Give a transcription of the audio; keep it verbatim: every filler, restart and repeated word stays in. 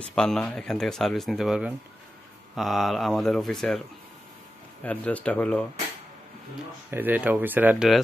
পান না, এখান থেকে সার্ভিস নিতে পারবেন। আর আমাদের অফিসের অ্যাড্রেসটা হলো এই যে, এটা অফিসের অ্যাড্রেস।